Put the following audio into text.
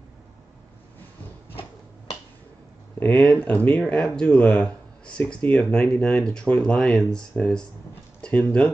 And Ameer Abdullah, 60 of 99 Detroit Lions. That is Tim Duncan.